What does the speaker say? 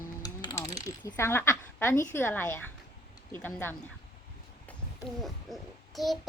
อ๋อมีอิฐที่สร้างแล้วอ่ะแล้วนี่คืออะไรอ่ะ สีดำๆเนี่ย ที่